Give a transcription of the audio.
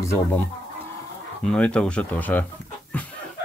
Зобом. Но это уже тоже.